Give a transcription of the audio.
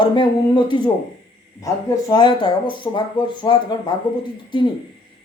কর্মে উন্নতি যোগ, ভাগ্যের সহায়তায়, অবশ্য ভাগ্যের সহায়তা, কারণ ভাগ্যপতি তিনি।